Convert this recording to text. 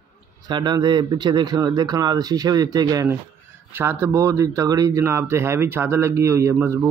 سائیڈاں تے پچھے دیکھن والے شیشے وی دتے گئے نیں۔ چھت بہت ہی تگڑی جناب تے ہیوی چھت لگی ہوئی ہے، مضبوط۔